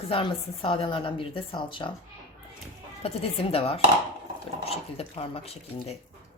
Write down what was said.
Kızarmasını sağlayanlardan biri de salça. Patatesim de var. Böyle bu şekilde parmak şeklinde.